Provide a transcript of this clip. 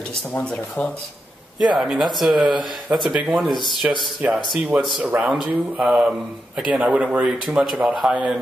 Just the ones that are close. Yeah, I mean, that's a big one, is just, yeah, see what's around you. Again, I wouldn't worry too much about high-end.